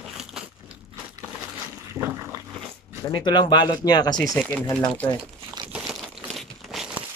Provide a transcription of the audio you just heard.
Ganito lang balot niya kasi second hand lang to eh.